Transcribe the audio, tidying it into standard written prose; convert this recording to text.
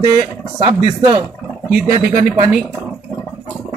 ते साफ दिसतं की त्या ठिकाणी पाणी.